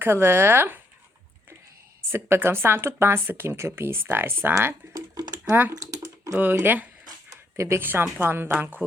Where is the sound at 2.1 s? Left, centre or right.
Right.